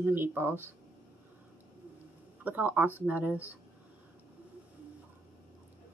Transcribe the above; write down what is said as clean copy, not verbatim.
The meatballs. Look how awesome that is.